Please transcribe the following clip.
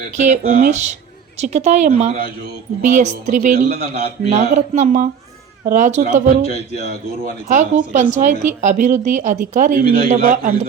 K Umesh, Chikkatayamma, BS Triveni, Nagarathnamma, Raju Tavaru ಹಾಗೂ ಪಂಚಾಯಿತಿ ಅಭಿವೃದ್ಧಿ ಅಧಿಕಾರಿ ನೀಲವ್ವ.